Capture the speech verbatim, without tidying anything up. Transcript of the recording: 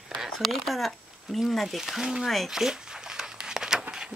それからみんなで考えて。